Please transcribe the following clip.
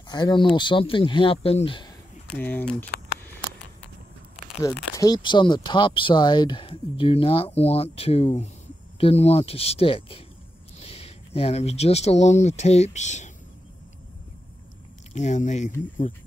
I don't know, something happened and the tapes on the top side didn't want to stick. And it was just along the tapes, and they were